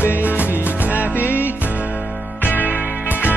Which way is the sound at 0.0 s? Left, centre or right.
Left.